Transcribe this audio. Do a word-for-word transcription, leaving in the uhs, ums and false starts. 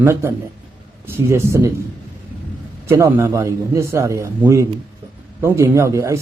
Method နဲ့ရှိတဲ့စနစ်ကြီးကျွန်တော် member တွေကိုနှစ်စတွေကမွေးပြီးသုံးကြိမ်မြောက်တယ်အဲ့။